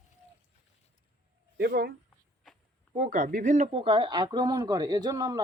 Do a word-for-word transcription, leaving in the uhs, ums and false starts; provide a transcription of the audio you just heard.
এবং পোকা, বিভিন্ন পোকায় আক্রমণ করে, এজন্য আমরা।